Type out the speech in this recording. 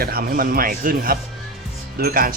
จะทำให้มันใหม่ขึ้นครับ โดยการ